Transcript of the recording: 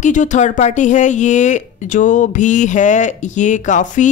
की जो third party है, ये जो भी है, ये काफ़ी।